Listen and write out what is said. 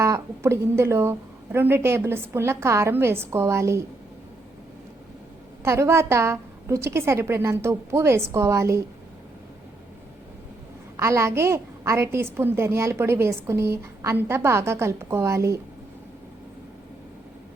ఇప్పుడు ఇందులో 2 టేబుల్ స్పూన్ల కారం వేసుకోవాలి. తరువాత రుచికి సరిపడినంత ఉప్పు వేసుకోవాలి. అలాగే అర టీ స్పూన్ ధనియాల పొడి వేసుకుని అంతా బాగా కలుపుకోవాలి.